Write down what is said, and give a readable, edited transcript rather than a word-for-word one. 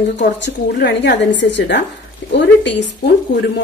നിങ്ങൾക്ക് കുറച്ച് കൂടുതൽ വേണമെങ്കിൽ അതനുസരിച്ച് ഇടാം. 1 ടീസ്പൂൺ കുരുമുളക്.